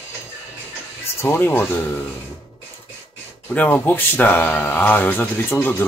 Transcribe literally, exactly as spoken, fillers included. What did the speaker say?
스토리 모드. 우리 한번 봅시다. 아, 여자들이 좀 더 늘어.